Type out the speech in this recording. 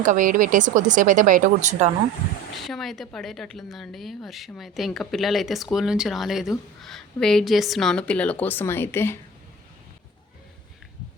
ఇంకా వేడి పెట్టేసి కొద్దిసేపు అయితే బయట కూర్చుంటాను. వర్షం అయితే పడేటట్లుందండి. వర్షం అయితే ఇంకా పిల్లలు అయితే స్కూల్ నుంచి రాలేదు, వెయిట్ చేస్తున్నాను పిల్లల కోసం అయితే.